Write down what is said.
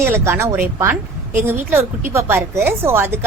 குழந்தைகளுக்கான உரைப்பான். எங்கள் வீட்டில் ஒரு குட்டி பாப்பா இருக்குது. ஸோ அதுக்கு.